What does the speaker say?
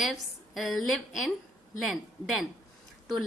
Live in den. तो